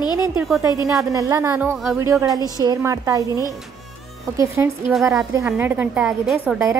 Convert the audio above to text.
ಏನೇನು ತಿಳ್ಕೊತಾ ಇದ್ದೀನಿ ಅದನ್ನೆಲ್ಲ ನಾನು ವಿಡಿಯೋಗಳಲ್ಲಿ ಶೇರ್ ಮಾಡ್ತಾ ಇದ್ದೀನಿ. ಓಕೆ ಫ್ರೆಂಡ್ಸ್, ಇವಾಗ ರಾತ್ರಿ 12 ಗಂಟೆ ಆಗಿದೆ. So direct.